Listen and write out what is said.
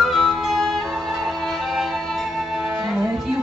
Let you.